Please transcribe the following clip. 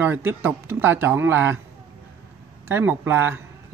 Rồi tiếp tục chúng ta chọn là cái mục là.